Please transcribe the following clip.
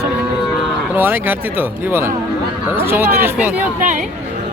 কোনো অনেক ঘাটতি তো, কি বলেন? তাহলে 34। নাই।